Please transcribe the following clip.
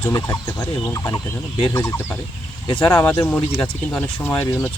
জমে থাকতে পারে এবং পানিটা যেন বের হয়ে যেতে পারে। এছাড়া আমাদের মরিচ গাছে কিন্তু অনেক সময় বিভিন্ন